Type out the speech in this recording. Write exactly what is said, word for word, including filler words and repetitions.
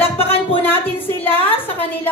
Palakpakan po natin sila sa kanilang